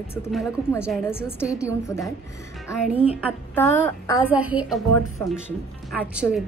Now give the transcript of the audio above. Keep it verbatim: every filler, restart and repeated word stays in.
सो तुम्हाला खूप मजा येणार, so stay tuned for that. आणि आत्ता आज आहे award function actually.